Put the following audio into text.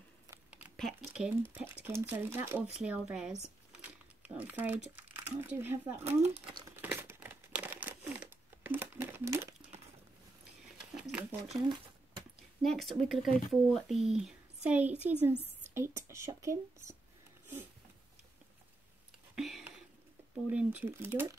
Petkin, so that obviously are rares. But I'm afraid I do have that one. That's unfortunate. Next, we're going to go for the, say, Season 8 Shopkins. Board into Europe.